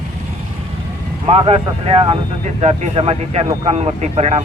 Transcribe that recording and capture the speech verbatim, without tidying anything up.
मागास असल्या अनुसूचित जाती जमातीच्या लोकांवरती परिणाम.